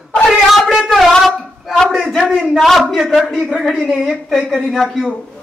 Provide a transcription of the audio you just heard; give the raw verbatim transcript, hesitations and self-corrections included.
અરે આપણે તો આપ આપણે જમીન આપને રખડી રખડીને એક થઈ કરી નાખ્યું.